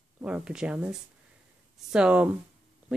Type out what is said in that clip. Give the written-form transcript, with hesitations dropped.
Or pajamas. So we